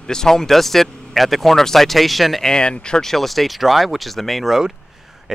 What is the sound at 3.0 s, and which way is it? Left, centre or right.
Speech, centre.